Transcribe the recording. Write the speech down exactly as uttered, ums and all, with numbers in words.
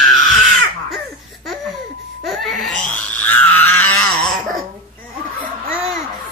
Talks.